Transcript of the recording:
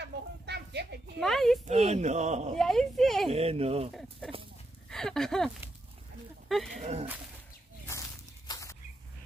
มา easy. No. Yeah, easy. No.